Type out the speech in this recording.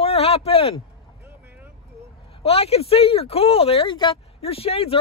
Here, hop in. No, man, I'm cool. Well, I can see you're cool there. You got your shades are